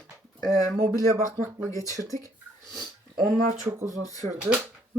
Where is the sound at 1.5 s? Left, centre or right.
Right.